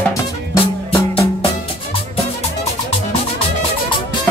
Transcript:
(no speech)